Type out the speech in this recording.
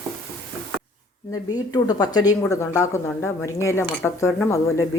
ഇന്ന് ബീട്രൂട്ട് പച്ചടിയും കൂടെ ഉണ്ടാക്കുന്നുണ്ട്. മുരിങ്ങയില മുട്ടത്തോരനും അതുപോലെ.